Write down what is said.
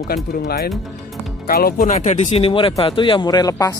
Bukan burung lain. Kalaupun ada di sini murai batu ya murai lepas.